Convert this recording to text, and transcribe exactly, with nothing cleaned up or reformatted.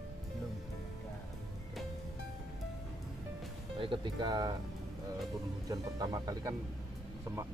Belum, belum ada hujan. Tapi ketika eh, turun hujan pertama kali kan.